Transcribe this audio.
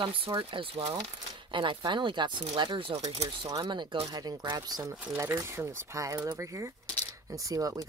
Some sort as well. And I finally got some letters over here, so I'm going to go ahead and grab some letters from this pile over here and see what we